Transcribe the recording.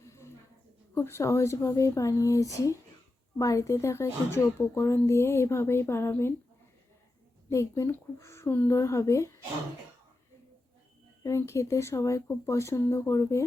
খুব সহজভাবেই বানিয়েছি। বাড়িতে থাকা কিছু উপকরণ দিয়ে এভাবেই বানাবেন, দেখবেন খুব সুন্দর হবে এবং খেতে সবাই খুব পছন্দ করবে।